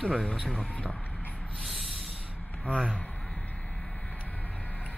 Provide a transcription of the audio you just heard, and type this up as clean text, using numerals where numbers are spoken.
힘들어요, 생각보다. 아휴.